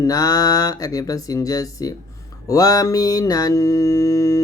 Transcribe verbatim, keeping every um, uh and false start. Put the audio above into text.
না, এক লিপটান সিন জের সি, ওয়া মিনান।